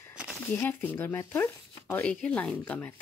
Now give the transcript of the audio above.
ये है finger method और एक है लाइन का मेथड।